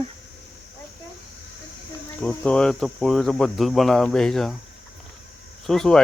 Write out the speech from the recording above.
તો પૂરી તો બધું જ બનાવે બેસી છે. શું શું?